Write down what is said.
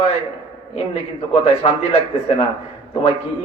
এমনি কিন্তু কথায় শান্তি লাগতেছে না, তোমায় কি?